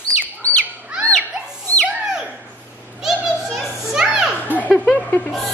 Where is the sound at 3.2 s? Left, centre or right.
Centre.